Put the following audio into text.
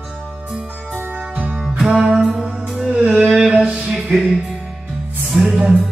悲しく辛。